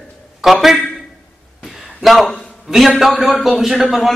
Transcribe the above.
Copy it. Now we have talked about coefficient of performance.